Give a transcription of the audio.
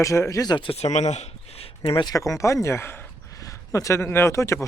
Я вже різав це в мене німецька компанія. Ну, це не ото, типу,